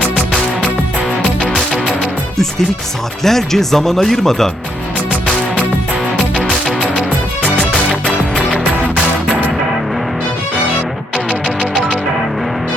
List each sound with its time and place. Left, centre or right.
1.4 s music: centre
3.2 s speech: centre
6.1 s music: centre
11.6 s music: centre